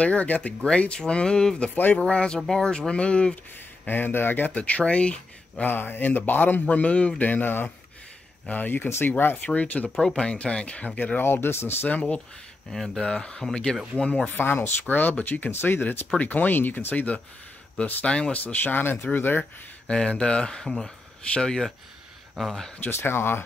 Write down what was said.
There, I got the grates removed, the flavorizer bars removed, and I got the tray in the bottom removed, and you can see right through to the propane tank. I've got it all disassembled, and I'm going to give it one more final scrub, but you can see that it's pretty clean. You can see the stainless is shining through there, and I'm going to show you just how I